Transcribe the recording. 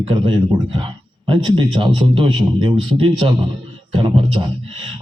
కృతజ్ఞత కొడుక. మంచిది, చాలా సంతోషం. దేవుడు స్తుతించాలి, మనం కనపరచాలి.